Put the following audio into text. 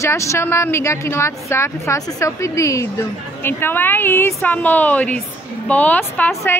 Já chama a amiga aqui no WhatsApp e faça o seu pedido. Então é isso, amores. Boas parcerias.